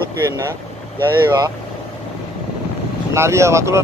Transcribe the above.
වෙන්න. ජය වේවා. නරිය වතුර.